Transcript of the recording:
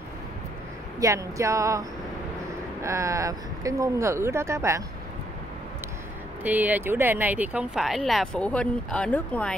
dành cho cái ngôn ngữ đó các bạn. Thì chủ đề này thì không phải là phụ huynh ở nước ngoài.